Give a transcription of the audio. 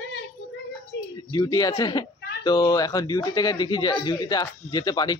Duty আছে, তো এখন ডিউটি থেকে দেখি ডিউটিতে যেতে পারি।